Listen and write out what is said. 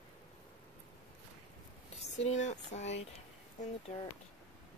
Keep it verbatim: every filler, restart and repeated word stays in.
Just sitting outside in the dirt.